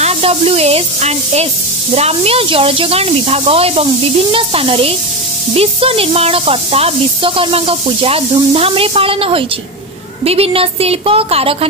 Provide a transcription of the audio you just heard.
RWS and S ଗ୍ରାମ୍ୟ ଜଳଯୋଗାଣ ବିଭାଗ ଏବଂ ବିଭିନ୍ନ ସ୍ଥାନରେ ବିଶ୍ୱ ନିର୍ମାଣକର୍ତ୍ତା ବିଶ୍ୱକର୍ମାଙ୍କ ପୂଜା ଧୁମଧାମରେ ପାଳନ ହୋଇଛି। ବିଭିନ୍ନ ଶିଳ୍ପ କାରଖାନା।